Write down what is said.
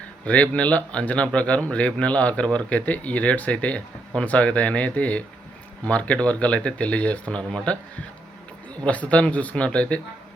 రేపు నెల అంచనా ప్రకారం రేపు నెల ఆఖరి వరకు అయితే ఈ రేట్స్ అయితే కొనసాగుతాయని అయితే మార్కెట్ వర్గాలు అయితే తెలియజేస్తున్నారు అనమాట. ప్రస్తుతానికి చూసుకున్నట్లయితే.